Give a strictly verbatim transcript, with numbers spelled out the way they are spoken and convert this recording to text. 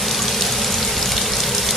(no speech)